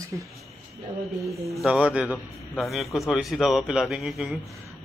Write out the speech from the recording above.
दवा दे दो दानियल को, थोड़ी सी दवा पिला देंगे क्योंकि।